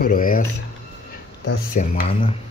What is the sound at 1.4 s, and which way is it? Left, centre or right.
Speech, left.